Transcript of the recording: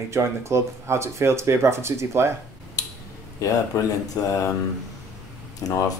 He joined the club. How does it feel to be a Bradford City player? Yeah, brilliant. You know,